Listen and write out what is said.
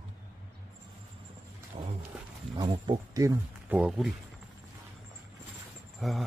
아우, 나무 뻑대는 보아구리. 아.